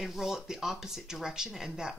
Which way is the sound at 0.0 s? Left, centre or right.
Centre.